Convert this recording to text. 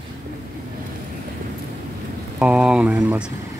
ທອງນະ ເຫັນບໍ່?